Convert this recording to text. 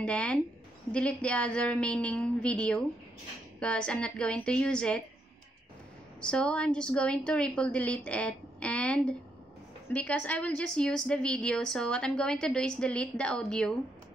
And then delete the other remaining video because I'm not going to use it. So I'm just going to ripple delete it, and because I will just use the video, so what I'm going to do is delete the audio.